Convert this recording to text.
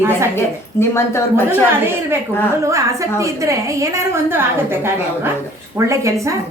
ನನಗೆ ನಿಮ್ಮಂಥವ್ರ ಪರಿಚಯ ಮೊದಲು ಅದೇ ಇರಬೇಕು. ಮೊದಲು ಆಸಕ್ತಿ ಇದ್ರೆ ಏನಾದ್ರು ಒಂದು ಆಗುತ್ತೆ ಕಾರ್ಯ ಅಲ್ವಾ? ಒಳ್ಳೆ ಕೆಲಸ.